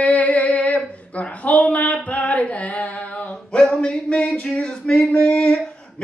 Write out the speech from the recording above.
Gonna hold my body down. Well, meet me, Jesus, meet me.